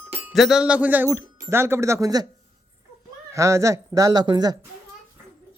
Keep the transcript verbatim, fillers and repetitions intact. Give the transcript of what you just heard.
जा दादा दाखवून जाय, उठ, दाल कपडे दाखवून जा. हा जाय, दाल दाखवून जा.